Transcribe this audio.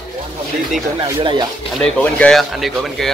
Đi cửa nào vô đây vậy? Anh đi cửa bên kia, anh đi cửa bên kia.